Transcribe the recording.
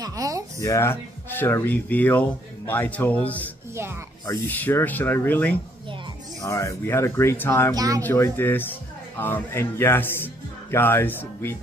Yes. Yeah? Should I reveal my toes? Yes. Are you sure? Should I really? Yes. All right. We had a great time. We enjoyed this. And yes, guys, we